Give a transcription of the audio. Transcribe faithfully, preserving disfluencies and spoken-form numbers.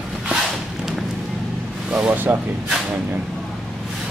Kawasaki. Ayan, yan.